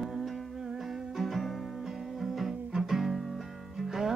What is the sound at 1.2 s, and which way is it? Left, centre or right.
Music, centre.